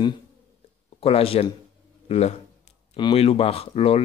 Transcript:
Collagène la, muy lu baax lool.